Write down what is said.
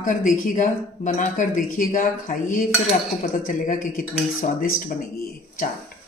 कर देखिएगा, बनाकर देखिएगा, खाइए, फिर आपको पता चलेगा कि कितनी स्वादिष्ट बनेगी ये चाट।